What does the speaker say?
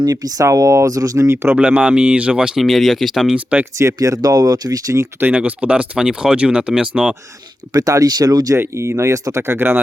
Mnie pisało z różnymi problemami, że właśnie mieli jakieś tam inspekcje, pierdoły. Oczywiście nikt tutaj na gospodarstwa nie wchodził, natomiast no pytali się ludzie i no jest to taka gra na